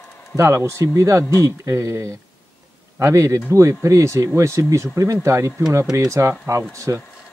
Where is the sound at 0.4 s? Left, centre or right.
Right.